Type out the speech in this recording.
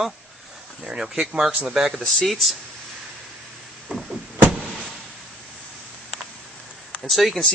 There are no kick marks on the back of the seats. And so you can see